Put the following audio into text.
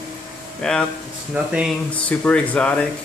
Yeah, it's nothing super exotic.